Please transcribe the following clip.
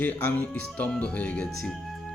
আমি স্তব্ধ হয়ে গেছি।